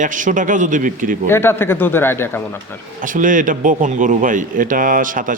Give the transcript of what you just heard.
100 টাকা যদি বিক্রি করি। এটা থেকে দুধের আইডিয়া কেমন আপনার? আসলে এটা বকন গরু ভাই, এটা 27।